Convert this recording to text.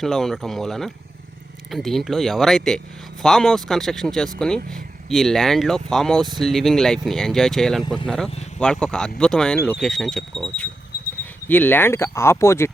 ఉండటం మూలన దీంట్లో ఎవరైతే farm house construction చేసుకుని ఈ ల్యాండ్లో farm house living లైఫ్ని ఎంజాయ్ చేయాలనుకుంటున్నారో వాళ్ళకు ఒక అద్భుతమైన లొకేషన్ అని చెప్పుకోవచ్చు. ఈ ల్యాండ్కి ఆపోజిట్.